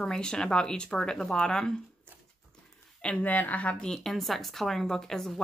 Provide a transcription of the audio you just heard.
Information about each bird at the bottom. And then I have the insects coloring book as well.